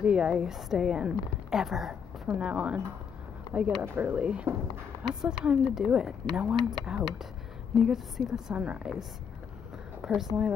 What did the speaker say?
I stay in ever from now on. I get up early. That's the time to do it. No one's out. And you get to see the sunrise. Personally,